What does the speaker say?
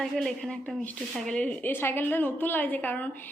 Cycle, এখানে একটা Mishtu cycle. এই সাইকেলটা নতুন লাগছে, কারণ।